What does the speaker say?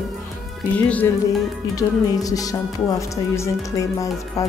Usually you don't need to shampoo after using clay mask, but